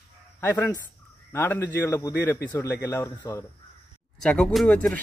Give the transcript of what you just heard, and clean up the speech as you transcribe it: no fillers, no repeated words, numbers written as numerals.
Hi friends, നാടൻ രുചികളുടെ പുതിയൊരു എപ്പിസോഡിലേക്ക് എല്ലാവർക്കും സ്വാഗതം. ചക്കക്കുരു വെച്ചൊരു